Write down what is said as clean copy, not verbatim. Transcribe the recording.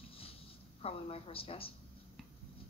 Probably my first guess.